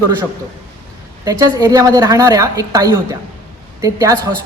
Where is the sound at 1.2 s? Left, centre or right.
Centre.